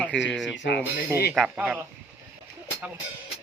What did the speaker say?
คือผู้กำกับครับ ครับผม